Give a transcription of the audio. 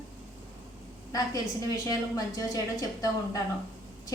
నాకు తెలిసిన విషయాలు మంచో చెడో చెప్తూ ఉంటాను.